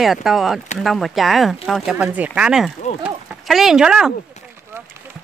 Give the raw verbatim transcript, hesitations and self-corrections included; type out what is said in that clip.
Tao tao một trái tao cho phần gì cá nữa. Charlie cho đâu.